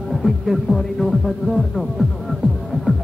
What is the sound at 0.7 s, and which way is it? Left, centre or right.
Speech, centre.